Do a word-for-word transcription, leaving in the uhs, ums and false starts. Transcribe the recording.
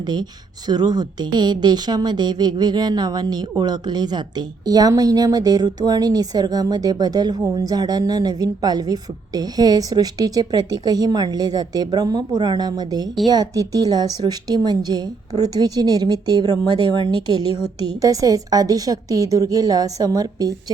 सुरू होते. हे देशामध्ये वेगवेगळ्या नावांनी ओळखले जाते. या महिन्यामध्ये ऋतू आणि निसर्गामध्ये बदल होऊन झाडांना नवीन पालवी फुटते. हे सृष्टीचे प्रतीकही मानले जाते. ब्रह्मपुराणामध्ये या तिथीला सृष्टी म्हणजे पृथ्वीची निर्मिती ब्रह्मदेवांनी केली होती. तसेच आदिशक्ती दुर्गेला समर्पित.